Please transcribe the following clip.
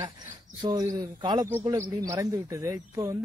So இது காலப்போக்கில் இப்படி மறைந்து விட்டது. இப்போ வந்து.